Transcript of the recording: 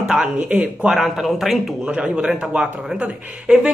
Anni e 40, non 31, cioè tipo 34, 33, e